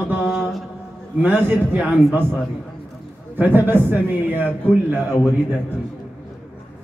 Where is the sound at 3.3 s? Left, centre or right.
Right.